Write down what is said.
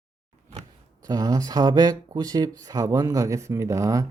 자, 494번 가겠습니다.